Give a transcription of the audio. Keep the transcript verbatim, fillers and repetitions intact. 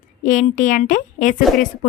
ఏంటి అంటే యేసుక్రీస్తు.